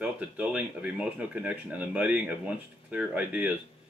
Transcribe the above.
Felt the dulling of emotional connection and the muddying of once clear ideas.